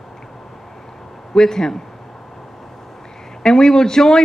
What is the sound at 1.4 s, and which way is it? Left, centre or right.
Speech, centre.